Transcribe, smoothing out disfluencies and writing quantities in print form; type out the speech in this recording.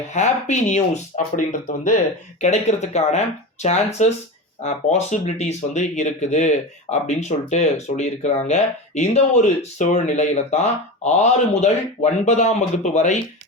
Happy news அப்படின்றது வந்து கிடைக்கிறதுக்கான சான்சஸ், பாசிபிலிட்டிஸ் வந்து இருக்குது அப்படின்னு சொல்லிட்டு சொல்லியிருக்கிறாங்க. இந்த ஒரு சூழ்நிலையில தான் 6 முதல் 9ஆம் வகுப்பு வரை.